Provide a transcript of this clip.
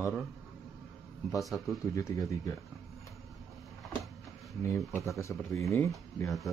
41733. Ini kotaknya seperti ini, di atas.